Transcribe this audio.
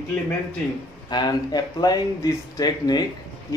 Implementing and applying this technique.